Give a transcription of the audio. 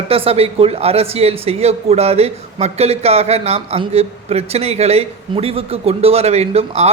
சட்டசபைக்குள் அரசியல் செய்யக்கூடாது. மக்களுக்காக நாம் அங்கு பிரச்னைகளை முடிவுக்கு கொண்டு வர வேண்டும்.